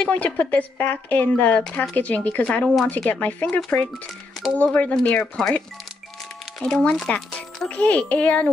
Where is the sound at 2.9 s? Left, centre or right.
Left.